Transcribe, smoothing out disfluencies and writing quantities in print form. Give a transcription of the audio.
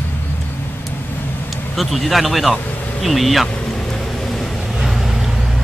和煮鸡蛋的味道一模一样。